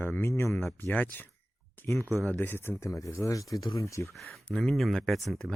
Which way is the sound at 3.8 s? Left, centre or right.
Left.